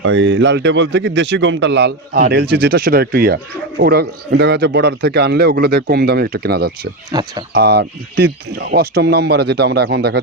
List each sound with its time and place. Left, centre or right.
0.0 s speech: right
7.1 s speech: centre
7.5 s speech: right